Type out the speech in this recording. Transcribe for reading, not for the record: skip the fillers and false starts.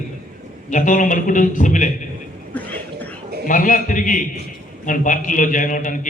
గతంలో మన కుటుంబ సభ్యులే మరలా తిరిగి మన పార్టీలో జాయిన్ అవడానికి.